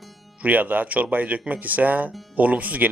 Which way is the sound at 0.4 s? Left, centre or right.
Right.